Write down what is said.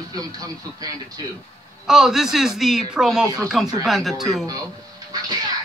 Film Kung Fu Panda 2. Oh, this is the promo for Kung Fu Panda 2.